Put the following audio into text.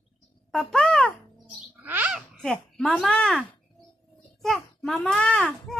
Papa. Say, Mama. Say, Mama.